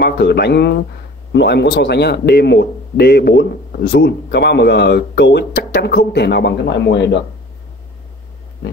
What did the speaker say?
Bác thử đánh loại em có so sánh nhá, D1, D4, Jun, các bác mà câu ấy chắc chắn không thể nào bằng cái loại mồi này được.